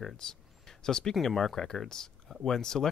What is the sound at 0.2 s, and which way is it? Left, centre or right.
Speech, centre.